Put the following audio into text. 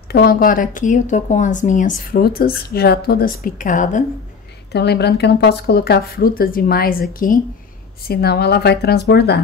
Então agora aqui eu tô com as minhas frutas já todas picadas. Então lembrando que eu não posso colocar frutas demais aqui, senão ela vai transbordar.